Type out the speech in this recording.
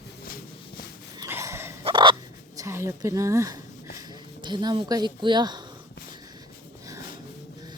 자, 옆에는 대나무가 있고요.